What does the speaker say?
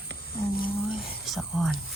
โอ้ยสะอ่อน